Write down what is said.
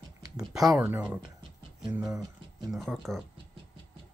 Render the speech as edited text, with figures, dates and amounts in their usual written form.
The power node in the hookup.